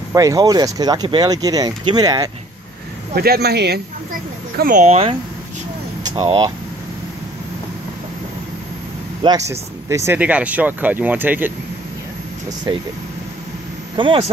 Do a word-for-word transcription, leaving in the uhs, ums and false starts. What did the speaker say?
Wait, hold this, because I can barely get in. Give me that. Put that in my hand. I'm taking it. Come on. Oh. Lexus, they said they got a shortcut. You want to take it? Yeah. Let's take it. Come on, son.